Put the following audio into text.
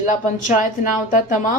જિલ્લા પંચાયતના આવતા તમામ.